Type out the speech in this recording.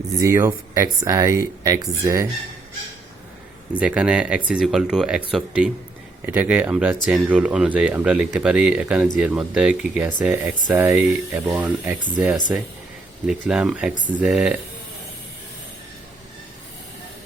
G of x I x j, যেখানে x is equal to x of t, এটাকে আমরা chain rule অনুযায়ী আমরা লিখতে পারি। এখানে জি এর মধ্যে কী কী আছে? এক্স I এবং এক্স জে আছে। লিখলাম এক্স জে।